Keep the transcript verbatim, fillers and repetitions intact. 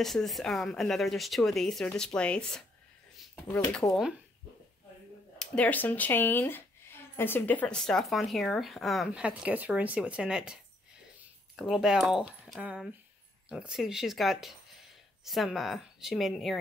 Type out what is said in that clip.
This is um, another, there's two of these, they're displays. Really cool. There's some chain and some different stuff on here. Um, have to go through and see what's in it. A little bell. Um, let's see, she's got some, uh, she made an earring.